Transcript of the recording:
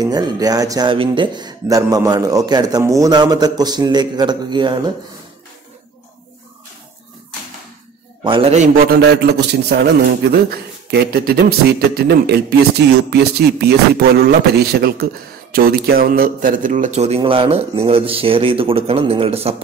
കഴിഞ്ഞാൽ രാജാവിന്റെ ധർമ്മമാണ്. ഓക്കെ, അടുത്ത മൂന്നാമത്തെ ക്വസ്റ്റ്യനിലേക്ക് കടക്കുകയാണ്. വളരെ ഇമ്പോർട്ടന്റ് ആയിട്ടുള്ള ക്വസ്റ്റ്യൻസ് ആണ്. നിങ്ങൾക്കിത് കെടെറ്റിനും സിടെറ്റിനും LPST, UPST, PSC പോലുള്ള പരീക്ഷകൾക്ക് ചോദിക്കാവുന്ന തരത്തിലുള്ള ചോദ്യങ്ങളാണ്. നിങ്ങളിത് ഷെയർ ചെയ്ത് കൊടുക്കണം. നിങ്ങളുടെ